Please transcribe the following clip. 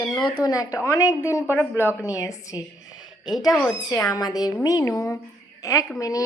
নতুন একটা অনেক দিন পরে ব্লগ নিয়ে এসেছি। এটা হচ্ছে আমাদের মিনু। এক মিনিট।